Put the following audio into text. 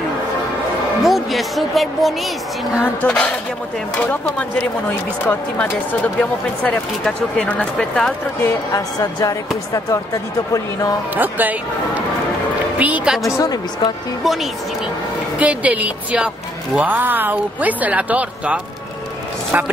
Woody è super buonissimo. Tanto non abbiamo tempo. Dopo mangeremo noi i biscotti, ma adesso dobbiamo pensare a Pikachu che non aspetta altro che assaggiare questa torta di Topolino. Ok. Pikachu. Come sono i biscotti? Buonissimi. Che delizia. Wow, questa è la torta?